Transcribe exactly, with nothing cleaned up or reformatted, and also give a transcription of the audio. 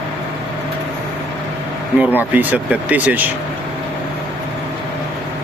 Норма п'ятдесят п'ять тисяч.